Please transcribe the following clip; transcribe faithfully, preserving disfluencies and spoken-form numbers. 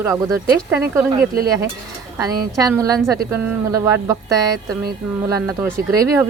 अगोदर टेस्ट त्याने करून घेतलेली आहे आणि छान मुलांसाठी पण मुलं वाट बघतायत, तर मी मुलांना थोडीशी ग्रेव्ही हवी.